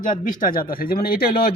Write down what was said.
জাত 20টা জাত আছে, যেমন এটা হলো।